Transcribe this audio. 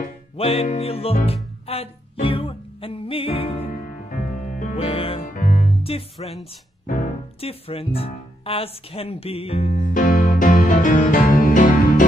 When you look at you and me, we're different, different as can be.